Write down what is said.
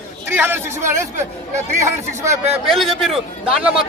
365 days, 365 పేర్లు చెప్పారు. దాంట్లో మా.